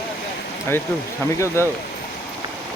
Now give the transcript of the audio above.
আর একটু স্বামীকেও দাও।